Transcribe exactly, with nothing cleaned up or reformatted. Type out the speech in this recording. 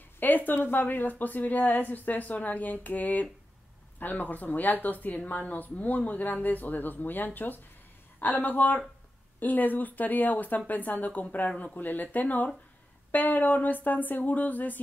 Esto nos va a abrir las posibilidades si ustedes son alguien que a lo mejor son muy altos, tienen manos muy muy grandes o dedos muy anchos. A lo mejor les gustaría o están pensando comprar un ukulele tenor, pero no están seguros de si